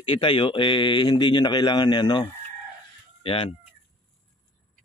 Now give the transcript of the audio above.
Itayo, eh hindi nyo na kailangan yan, no? Yan.